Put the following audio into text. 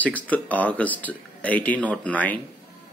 6th August 1809.